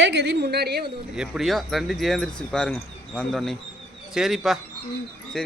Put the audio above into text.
கதின்னு முன்னாடியே வந்து எப்படியோ ரெண்டும் சேர்ந்துருச்சு பாருங்க வந்தோடனே. சரிப்பா. சரி.